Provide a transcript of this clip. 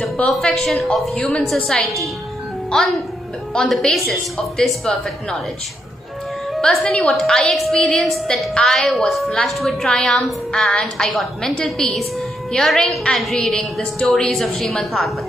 The perfection of human society on the basis of this perfect knowledge. Personally, what I experienced, that I was flushed with triumph and I got mental peace hearing and reading the stories of Srimad Bhagavatam.